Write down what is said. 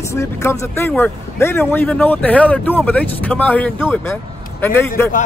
It becomes a thing where they don't even know what the hell they're doing, but they just come out here and do it, man. And